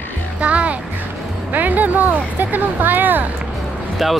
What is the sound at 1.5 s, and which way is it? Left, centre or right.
Speech, right.